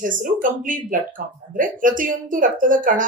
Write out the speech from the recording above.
ಹೆಸರು complete blood count. ಅಂದ್ರೆ ಪ್ರತಿಯೊಂದು ರಕ್ತದ ಕಣ.